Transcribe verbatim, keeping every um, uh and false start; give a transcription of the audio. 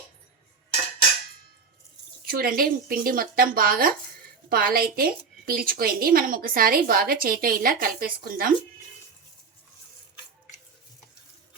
చూడండి, పిండి మొత్తం బాగా పాలైతే పీల్చుకుంది. మనం ఒకసారి బాగా చేతితో ఇలా కలిపేసుకుందాం.